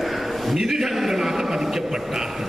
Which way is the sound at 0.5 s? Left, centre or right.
Centre.